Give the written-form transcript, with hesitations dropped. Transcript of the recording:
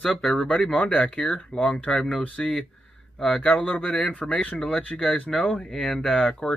What's up, everybody? Mondak here. Long time no see. Got a little bit of information to let you guys know, and of course,